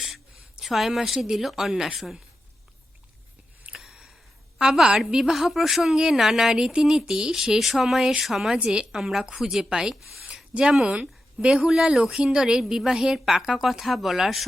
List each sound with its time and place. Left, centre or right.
0.0 s a woman's voice: centre
3.7 s a sound: centre
4.5 s a woman's voice: centre
8.5 s a woman's voice: centre
9.9 s speech: centre
10.2 s a sound: centre
10.8 s a woman's voice: centre